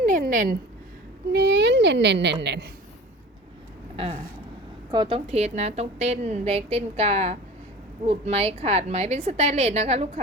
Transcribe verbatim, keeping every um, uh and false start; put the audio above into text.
แน่นแน่น แน่นแน่นแน่นแน่นแน่น อ่า ก็ต้อง test นะ ต้องเต้นแรงเต้นกา หลุดไหมขาดไหมเป็นสแตนเลสนะคะลูกค้า